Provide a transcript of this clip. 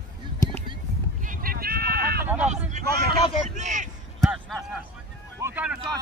Nice, nice, nice. Well done.